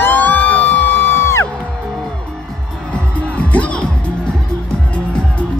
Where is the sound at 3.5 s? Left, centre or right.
Centre.